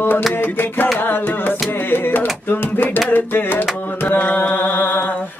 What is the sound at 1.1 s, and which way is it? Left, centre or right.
Music, left.